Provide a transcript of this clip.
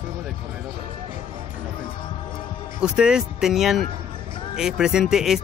Juego de corredor en la ofensa. ¿Ustedes tenían presente?